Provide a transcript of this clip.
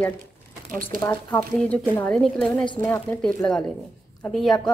और उसके बाद आपने ये जो किनारे निकले हुए ना, इसमें आपने टेप लगा लेनी है। अभी ये आपका।